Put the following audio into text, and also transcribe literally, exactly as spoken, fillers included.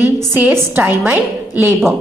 Saves time and labor.